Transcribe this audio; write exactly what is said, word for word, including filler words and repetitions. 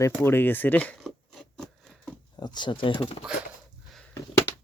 পড়ে গেছে রে। আচ্ছা যাই হোক।